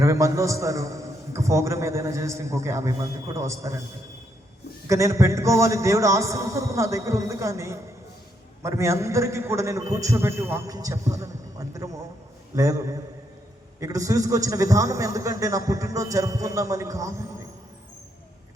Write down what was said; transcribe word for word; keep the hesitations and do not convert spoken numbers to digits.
ఇరవై మంది వస్తారు. ఇంకా ప్రోగ్రామ్ ఏదైనా చేస్తే ఇంకొక యాభై మంది కూడా వస్తారండి. ఇంకా నేను పెట్టుకోవాలి, దేవుడు ఆశీర్వాదం నా దగ్గర ఉంది, కానీ మరి మీ అందరికీ కూడా నేను కూర్చోబెట్టి వాక్యం చెప్పాలని మందిరము లేదు. ఇక్కడ చూసుకొచ్చిన విధానం ఎందుకంటే నా పుట్టినరోజు జరుపుకుందామని కాదండి.